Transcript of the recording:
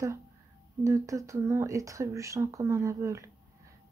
tâtonnant et trébuchant comme un aveugle.